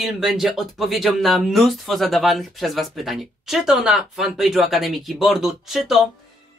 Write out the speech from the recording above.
Film będzie odpowiedzią na mnóstwo zadawanych przez Was pytań. Czy to na fanpage'u Akademii Keyboardu, czy to